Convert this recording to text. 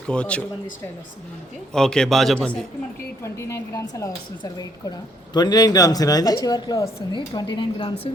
బాజుబంది style వస్తుంది మనకి. Okay, బాజుబంది. వచ్చేసరికి మనకి 29 గ్రామ్స్ అలా వస్తుంది సార్ వెయిట్ కూడా. 29 గ్రామ్స్ ఇది? పచ్చి వర్క్ లో వస్తుంది, 29 గ్రామ్స్.